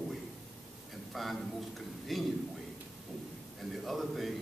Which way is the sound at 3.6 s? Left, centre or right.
Centre.